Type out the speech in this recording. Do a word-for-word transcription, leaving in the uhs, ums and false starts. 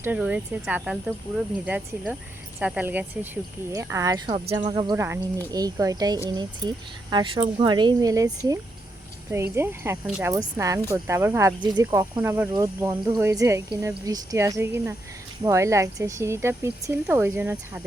রয়েছে, চাতাল তো পুরো ভেজা ছিল, চাতাল গেছে শুকিয়ে। আর সব জামা কাপড় আনিনি, এই কয়টাই এনেছি, আর সব ঘরেই মেলেছি। তো এই যে এখন যাব স্নান করতে। আবার ভাবছি যে কখন আবার রোদ বন্ধ হয়ে যায় কিনা, বৃষ্টি আসে কিনা, ভয় লাগছে। সিঁড়িটা পিচ্ছিল তো, ওই জন্য ছাদে।